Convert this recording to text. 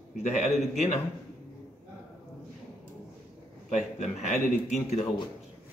مش ده هيقلل ال gain اهو. طيب لما هقلل ال gain كده اهوت.